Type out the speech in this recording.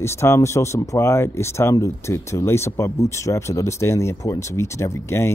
It's time to show some pride. It's time to lace up our bootstraps and understand the importance of each and every game.